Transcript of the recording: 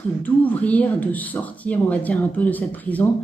D'ouvrir, de sortir, on va dire, un peu de cette prison.